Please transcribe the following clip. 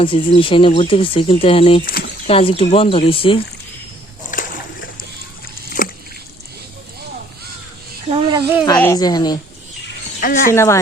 জিনিস এনে ভর্তি করছে, কিন্তু এখানে কাজ একটু বন্ধ রয়েছে। আর এই যে এখানে সেনাবাহিনী।